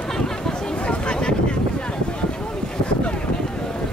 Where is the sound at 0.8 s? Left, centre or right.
Left.